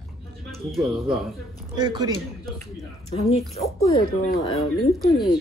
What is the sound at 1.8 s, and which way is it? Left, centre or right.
Speech, centre.